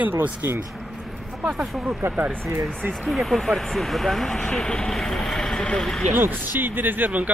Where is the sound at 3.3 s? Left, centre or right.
Centre.